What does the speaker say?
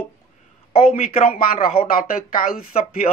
អូមីក្រុងបានរហូតដល់ទៅ90%។